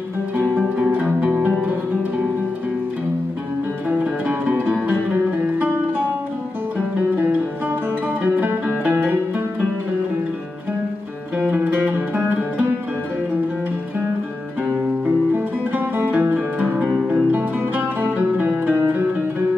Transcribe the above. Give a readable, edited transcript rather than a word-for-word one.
(no speech)